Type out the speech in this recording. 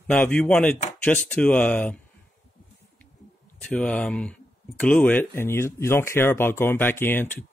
Now, if you wanted just to glue it and you don't care about going back in to